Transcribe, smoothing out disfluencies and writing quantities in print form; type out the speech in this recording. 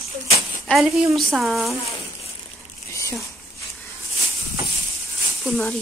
Əlifi yumusan. Vəsə. Bunları.